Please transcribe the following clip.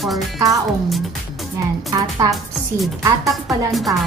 Or kaong. Yan, atap seed. Atap pala ang tawag.